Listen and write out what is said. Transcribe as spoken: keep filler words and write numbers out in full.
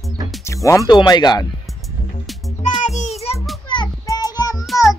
One to oh my God. Daddy, look for.